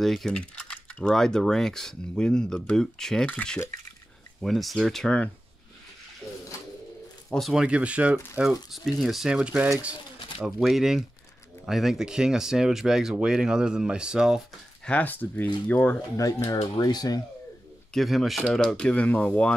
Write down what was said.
They can ride the ranks and win the Boot Championship when it's their turn. Also want to give a shout out, speaking of sandwich bags of waiting, I think the king of sandwich bags of waiting, other than myself, has to be your Nightmare of Racing. Give him a shout out, give him a watch.